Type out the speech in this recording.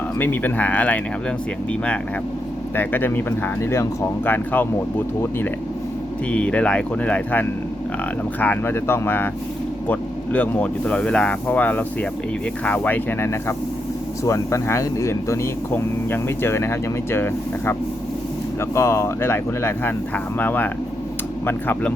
ไม่มีปัญหาอะไรนะครับ เรื่องเสียงดีมากนะครับ แต่ก็จะมีปัญหาในเรื่องของการเข้าโหมดบลูทูธนี่แหละ ที่หลายๆ คนหลายๆท่าน รำคาญว่าจะต้องมากดเลือกโหมดอยู่ตลอดเวลา เพราะว่าเราเสียบ AUX คาไว้แค่นั้นนะครับ ส่วนปัญหาอื่นๆ ตัวนี้คงยังไม่เจอนะครับ ยังไม่เจอนะครับ แล้วก็หลายๆ คนหลายๆท่านถามมาว่า มันขับลำ